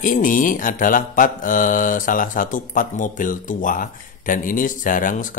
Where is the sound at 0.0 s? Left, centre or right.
Left.